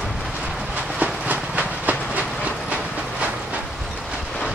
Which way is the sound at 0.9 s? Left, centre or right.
Right.